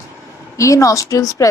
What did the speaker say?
ये नॉस्ट्रिल्स।